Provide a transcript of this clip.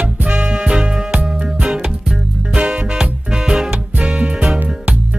(no speech)